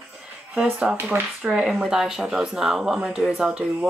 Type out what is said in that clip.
First off, we're going straight in with eyeshadows now. What I'm going to do is I'll do